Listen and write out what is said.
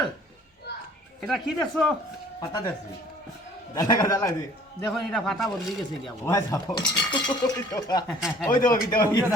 এটা কি দেখছো? পাতা দেখছি। দাদা, দাদা। দেখো, এটা পাতা বদলি গেছে গিয়া। ওই যাও। ওই তো, ওই তো।